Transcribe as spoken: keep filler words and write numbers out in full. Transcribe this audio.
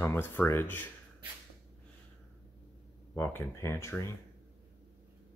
Come with fridge, walk-in pantry.